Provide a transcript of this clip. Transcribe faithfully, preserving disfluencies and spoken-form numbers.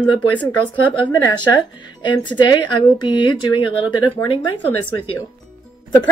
The Boys and Girls Club of Menasha, and today I will be doing a little bit of morning mindfulness with you. The